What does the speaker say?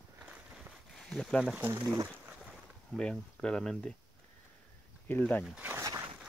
Las plantas con virus, vean claramente el daño.